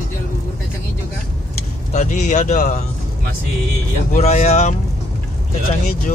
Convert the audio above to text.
Jual bubur kacang hijau kah? Tadi ada. Masih bubur ayam kacang hijau.